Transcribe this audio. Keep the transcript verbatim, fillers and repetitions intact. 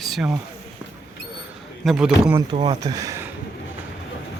Все. Не буду коментувати.